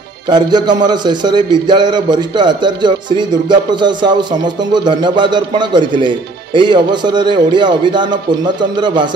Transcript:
କାର୍ଯ୍ୟକ୍ରମର ଶେଷରେ ବିଦ୍ୟାଳୟର ବରିଷ୍ଠ ଆଚାର୍ଯ୍ୟ ଶ୍ରୀ ଦୁର୍ଗାପ୍ରସାଦ ସାହୁ ସମସ୍ତଙ୍କୁ ଧନ୍ୟବାଦ ଅର୍ପଣ କରିଥିଲେ। ଏହି ଅବସରରେ ଓଡ଼ିଆ ଅଭିଧାନ ପୂର୍ଣ୍ଣଚନ୍ଦ୍ର ଭାଷା।